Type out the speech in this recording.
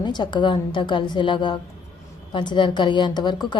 చక్కగా అంతా కలిసేలాగా పంచదార కరిగేంత వరకు.